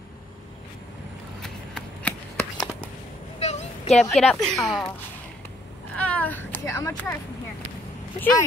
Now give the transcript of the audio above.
Get up, get up. Oh. Okay, I'm gonna try it from here.